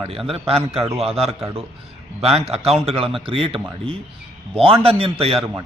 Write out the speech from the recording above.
ಅಂದರೆ PAN card, Aadhaar card, bank ಅಕೌಂಟ್ಗಳನ್ನು create ಮಾಡಿ ಬಾಂಡನ್ನು ಏನು ತಯಾರು.